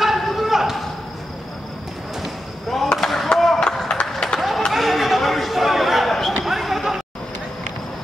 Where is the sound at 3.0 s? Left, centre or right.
Centre.